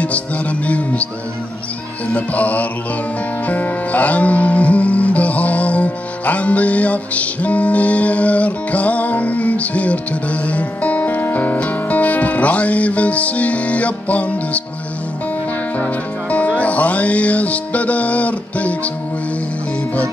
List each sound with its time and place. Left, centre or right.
0.0 s music: left
2.1 s music: left
15.8 s music: left